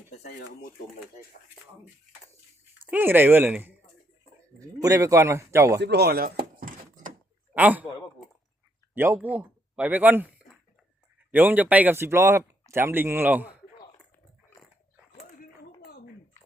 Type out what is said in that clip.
ไปใส่แล้วหมูตุ่มไปใส่ครับ ได้เว้ยเลยนี่ ผู้ใดไปก่อนมาเจ้าบ่ 10 ล้อแล้ว เอา เดี๋ยวปูไปก่อน เดี๋ยวผมจะไปกับ10 ล้อครับสามลิงของเรา